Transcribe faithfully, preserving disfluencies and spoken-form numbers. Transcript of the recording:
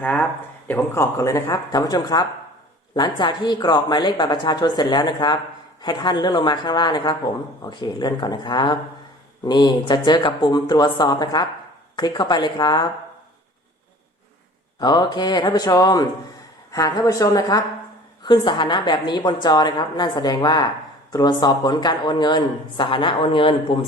ครับ เดี๋ยวผมกรอกก่อนเลยนะครับท่านผู้ชมครับ หลังจากที่กรอกหมายเลขบัตรประชาชนเสร็จแล้วนะครับ ให้ท่านเลื่อนลงมาข้างล่างนะครับ ผมโอเค เลื่อนก่อนนะครับ นี่จะเจอกับปุ่มตรวจสอบนะครับ คลิกเข้าไปเลยครับ โอเคท่านผู้ชม หากท่านผู้ชมนะครับ ขึ้นสถานะแบบนี้บนจอนะครับ นั่นแสดงว่าตรวจสอบผลการโอนเงิน สถานะโอนเงิน ปุ่ม